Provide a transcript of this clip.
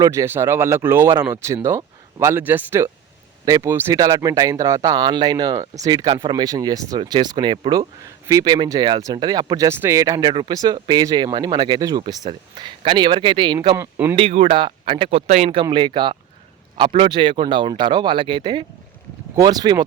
Upload చేశారో వాళ్ళకు lower అని వచ్చిందో వాళ్ళు జస్ట్ రేపు సీట్ అలాట్మెంట్ అయిన తర్వాత online seat confirmation చేసుకునేప్పుడు fee payment చేయాల్సి ఉంటుంది. అప్పుడు just 800 rupees pay చేయమని మనకైతే చూపిస్తుంది. కానీ ఎవరికైతే ఇన్కమ్ ఉండి కూడా, అంటే కొత్త ఇన్కమ్ లేక అప్లోడ్ చేయకుండా ఉంటారో వాళ్ళకైతే కోర్స్ ఫీ.